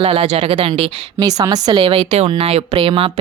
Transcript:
అలా జరగదండి. మీ సమస్యలు ఏవైతే ఉన్నాయో ప్రేమ,